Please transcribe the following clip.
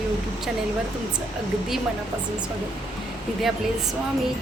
YouTube चॅनेलवर तुमचं अगदी मनापासून स्वागत. इथे आपले स्वामी.